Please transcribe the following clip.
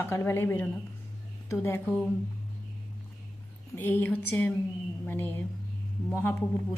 সকালবেলায় বেরোনো। তো দেখো এই হচ্ছে মানে মহাপ্রভুর।